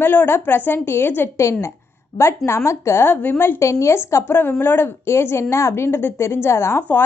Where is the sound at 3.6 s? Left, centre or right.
Left.